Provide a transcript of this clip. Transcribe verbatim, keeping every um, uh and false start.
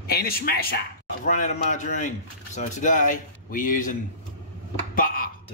And a smasher! I've run out of margarine, so today we're using butter.